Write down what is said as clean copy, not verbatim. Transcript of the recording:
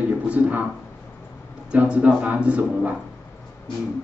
也不是它。这样知道答案是什么了吧？嗯。